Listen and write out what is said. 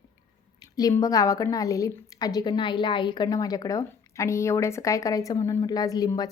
लिंब गावाकडनं आलेली, आजीकडनं आईला, आईकडनं माझ्याकडं. आणि एवढ्याचं काय करायचं म्हणून म्हटलं आज लिंबाचं.